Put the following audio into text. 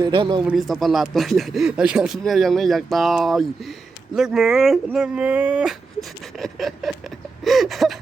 ด้านนอกมันมีสัตว์ประหลาดตัวใหญ่แต่ฉันเนี่ยยังไม่อยากตาย เลิกมือเลิกมือ